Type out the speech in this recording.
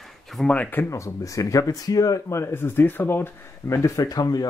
Ich hoffe, man erkennt noch so ein bisschen. Ich habe jetzt hier meine SSDs verbaut. Im Endeffekt haben wir ja